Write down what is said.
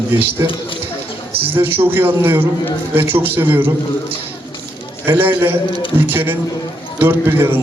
Geçti. Sizleri çok iyi anlıyorum ve çok seviyorum. Hele hele ülkenin dört bir yanında.